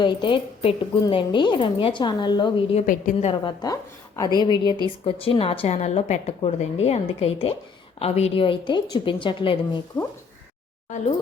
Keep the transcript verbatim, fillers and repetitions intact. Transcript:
అయితే పెట్టుకుందండి. రమ్య ఛానల్లో వీడియో పెట్టిన తర్వాత అదే వీడియో తీసుకొచ్చి నా ఛానల్లో పెట్టకూడదండి. అందుకైతే ఆ వీడియో అయితే చూపించట్లేదు మీకు. వాళ్ళు.